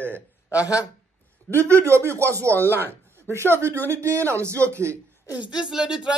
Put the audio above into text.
Ɛhɛ. The video bi kɔ so online. Mehwɛ video ni din na mesi, okay, is this lady trying?